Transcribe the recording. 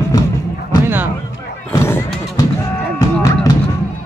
Why not?